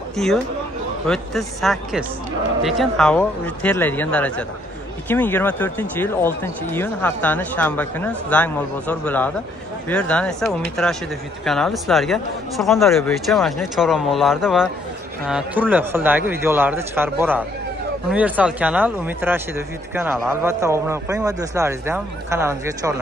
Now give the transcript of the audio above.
7:38. Lekin havo terlaydigan darajada. 2024-yil 6-iyun haftani shanba kuni Zangmol bozor bo'ladi. Bu yerdan esa Umid Rashidov YouTube kanali sizlarga Surxondaryo bo'yicha mana shunday chorva mollarni va turli xildagi videolarni chiqarib boradi. Universal kanal Umid Rashidov YouTube kanali. Albatta obuna bo'lib qo'ying va do'stlaringizni ham kanalimizga chorlang.